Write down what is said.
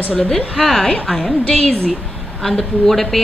சொல்லுது? Hi, I am Daisy. அந்த பூவோட பேர்.